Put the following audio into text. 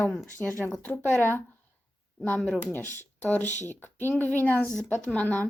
Śnieżnego Troopera. Mamy również torsik Pingwina z Batmana.